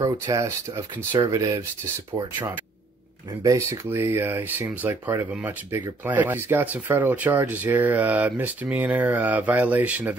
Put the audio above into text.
Protest of conservatives to support Trump. And basically, he seems like part of a much bigger plan. He's got some federal charges here, misdemeanor, violation of